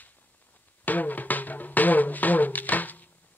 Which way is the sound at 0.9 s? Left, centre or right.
Left.